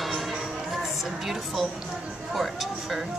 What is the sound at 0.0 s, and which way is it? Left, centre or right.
Music, centre.